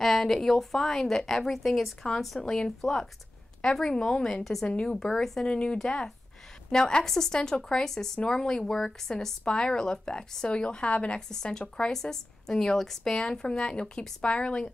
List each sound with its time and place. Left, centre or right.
0.0 s a woman's voice: centre
5.5 s speech: left
5.8 s a woman's voice: centre; by 11.1 s left
11.1 s a woman's voice: centre